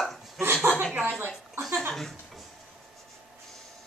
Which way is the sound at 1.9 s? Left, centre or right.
Centre.